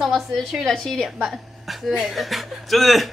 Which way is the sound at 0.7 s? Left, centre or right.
Centre.